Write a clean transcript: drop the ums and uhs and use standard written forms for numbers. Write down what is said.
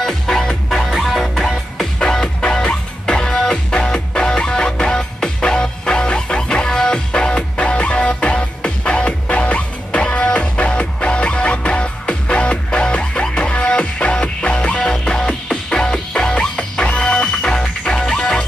(no speech)